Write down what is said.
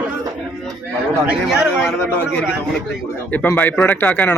അതുകൊണ്ട് അതിനെ മാനദണ്ഡമാക്കിയായിരിക്കും നമ്മളിപ്പോൾ കൊടുക്കാൻ. ഇപ്പം ബൈ പ്രോഡക്റ്റ് ആക്കാനാണോ?